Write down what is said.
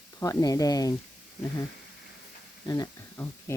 เพาะแหนแดงนะคะ นั่นแหละโอเค